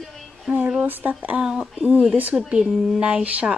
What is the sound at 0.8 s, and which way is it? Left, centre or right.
Speech, right.